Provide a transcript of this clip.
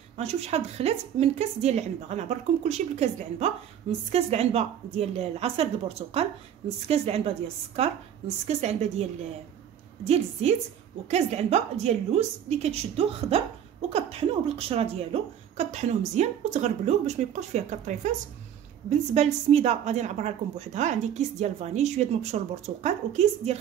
غنشوف شحال دخلت من كاس ديال العنبه. غنعبر لكم كلشي بالكاس العنبه. نص كاس العنبه ديال العصير ديال البرتقال، نص كاس العنبه ديال السكر، نص كاس العنبه ديال الزيت، وكاس العنبه ديال اللوز اللي كتشدوه خضر وكطحنوه بالقشره ديالو، كطحنوه مزيان وتغربلوه باش ما يبقاوش فيها كطريفات. بالنسبة للسميده غادي نعبرها لكم بوحدها. عندي كيس ديال ال vanille، شوية مبشور البرتقال، وكيس ديال.